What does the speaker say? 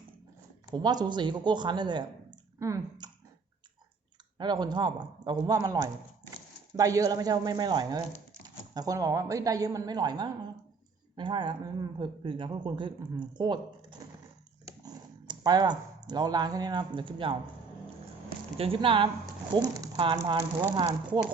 ผมว่าสูสีโกโก้ครั้นได้เลยอ่ะ แล้วแต่คนชอบอ่ะ แต่ผมว่ามันอร่อย ได้เยอะแล้วไม่ใช่ไม่อร่อยนะเลยแต่คนบอกว่าเฮ้ยได้เยอะมันไม่อร่อยมั้ง ไม่ใช่นะมันผิดอย่างที่คุณคิดโคตร ไปป่ะ เราลาแค่นี้นะครับ เดี๋ยวคลิปยาว เจอกันคลิปหน้าครับ คุ้มผ่านผ่านถือว่าผ่านโคตร